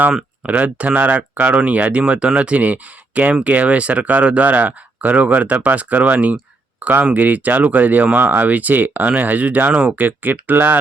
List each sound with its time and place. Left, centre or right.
0.4 s speech: right